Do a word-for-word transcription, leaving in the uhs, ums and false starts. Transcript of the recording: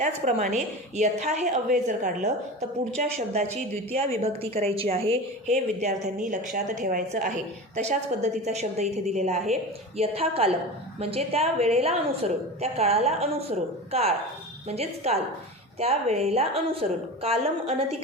त्याचप्रमाणे यथा हे अव्यय जर काढलं तर पुढच्या शब्दाची द्वितीया विभक्ती करायची आहे, हे विद्यार्थ्यांनी लक्षात ठेवायचं आहे. तशाच पद्धतीचा शब्द इथे दिलेला आहे यथाकालम, म्हणजे त्या वेळेला अनुसरून, त्या काळाला अनुसरून, काळ म्हणजेच काल, त्या वेळेला अनुसरून, कालम अनति.